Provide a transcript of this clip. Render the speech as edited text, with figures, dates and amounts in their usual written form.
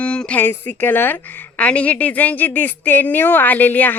Fancy colour आणि ही design जी दिसते new आलेली आहे.